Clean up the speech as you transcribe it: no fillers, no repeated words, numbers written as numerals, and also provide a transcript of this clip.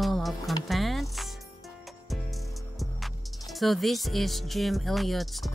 Of contents. So this is Jim Elliot's.